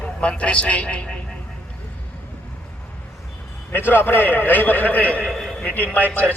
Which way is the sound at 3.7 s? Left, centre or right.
Left.